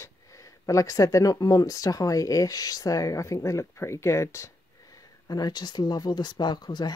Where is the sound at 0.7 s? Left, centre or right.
Left.